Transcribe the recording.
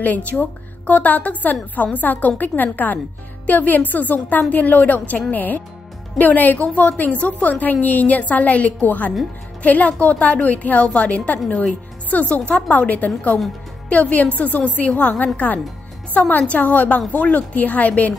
Lên trước, cô ta tức giận phóng ra công kích ngăn cản. Tiêu Viêm sử dụng Tam Thiên Lôi Động tránh né. Điều này cũng vô tình giúp Phượng Thanh Nhi nhận ra lai lịch của hắn. Thế là cô ta đuổi theo và đến tận nơi, sử dụng pháp bảo để tấn công. Tiêu Viêm sử dụng dị hỏa ngăn cản. Sau màn chào hỏi bằng vũ lực thì hai bên.